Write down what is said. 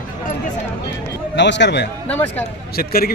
नमस्कार भैया. नमस्कार. शेतकरी की.